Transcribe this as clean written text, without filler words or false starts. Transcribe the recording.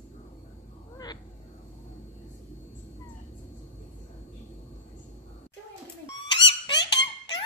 Come here, come here.